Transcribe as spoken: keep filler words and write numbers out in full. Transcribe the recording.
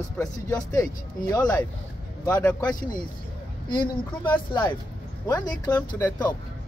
Prestigious stage in your life. But the question is, in Nkrumah's life, when he climbed to the top,